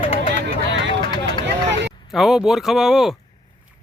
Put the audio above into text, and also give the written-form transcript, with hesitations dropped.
આવો બોર ખાવા આવો.